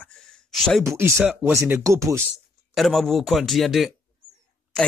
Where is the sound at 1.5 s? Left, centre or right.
Right.